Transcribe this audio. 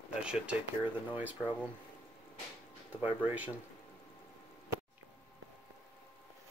That should take care of the noise problem, the vibration.